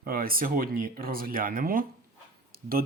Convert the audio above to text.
Сьогодні розглянемо.